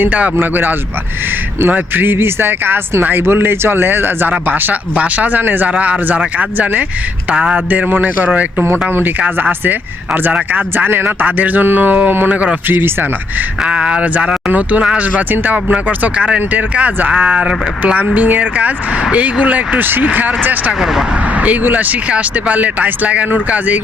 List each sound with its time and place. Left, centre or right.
0.0 s speech: right
0.3 s speech: right
5.7 s speech: right
7.7 s speech: right
11.0 s speech: right
13.7 s speech: right
14.5 s speech: right